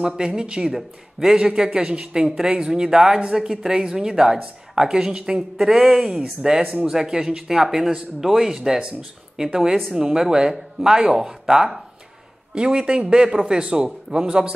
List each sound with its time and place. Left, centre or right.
0.0 s speech: centre
12.5 s speech: right